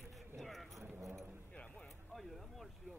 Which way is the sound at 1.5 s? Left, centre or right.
Centre.